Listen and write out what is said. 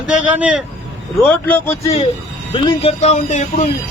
అంతేగాని రోడ్లోకి వచ్చి బిల్డింగ్ కడతా ఉంటే ఎప్పుడు.